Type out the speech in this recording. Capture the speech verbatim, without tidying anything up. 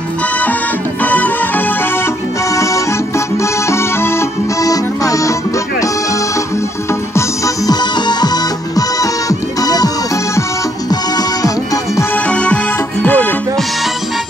Нормально. Столик там.